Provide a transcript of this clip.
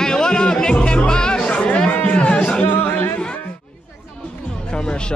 Hey, what up, Nick Tempa? Camera shy.